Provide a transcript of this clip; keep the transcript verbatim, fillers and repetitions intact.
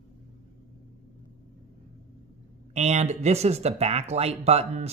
And this is the backlight button.